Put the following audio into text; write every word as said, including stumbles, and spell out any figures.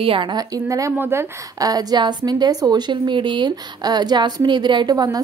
ആണ്. ഇന്നലെ മുതൽ ജാസ്മിന്റെ സോഷ്യൽ മീഡിയയിൽ ജാസ്മിനെതിരായിട്ട് വന്ന